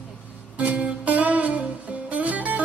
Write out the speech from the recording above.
(no speech)